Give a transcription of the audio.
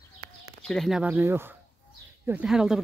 Görək nə var, nə yox. Yox, hər halda.